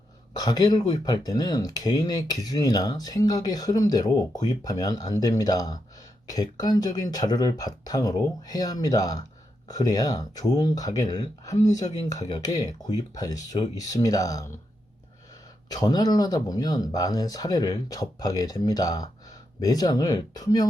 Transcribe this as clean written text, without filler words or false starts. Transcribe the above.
가게를 구입할 때는 개인의 기준이나 생각의 흐름대로 구입하면 안 됩니다. 객관적인 자료를 바탕으로 해야 합니다. 그래야 좋은 가게를 합리적인 가격에 구입할 수 있습니다. 전화를 하다 보면 많은 사례를 접하게 됩니다. 매장을 투명